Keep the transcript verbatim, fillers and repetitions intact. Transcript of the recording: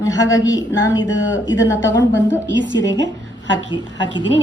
ಹಾಗಾಗಿ ನಾನು ಇದು ಇದನ್ನು ತಗೊಂಡು ಬಂದು ಈ ಸೀರೆಗೆ ಹಾಕಿ ಹಾಕಿದ್ದೀನಿ.